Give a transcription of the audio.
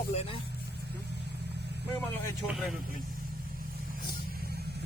เลยนะ มือมันลงไอ้ชนเลยมันผลิต